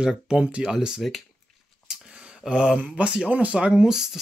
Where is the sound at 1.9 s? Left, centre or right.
Centre.